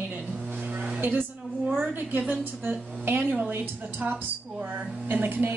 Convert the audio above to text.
It is an award given annually to the top scorer in the Canadian.